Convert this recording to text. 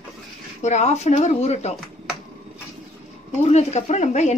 ஒரு 1/2 an hour ஊறட்டும். ஊறினதுக்கப்புறம் நம்ம